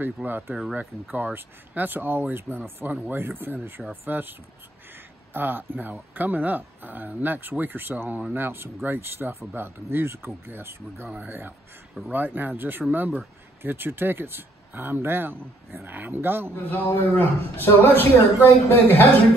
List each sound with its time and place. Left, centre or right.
0.0 s speech: right
11.1 s speech: right
16.7 s a man's voice: left